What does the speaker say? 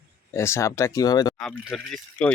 এ সাপটা কীভাবে সাপ ধরেছিস কই?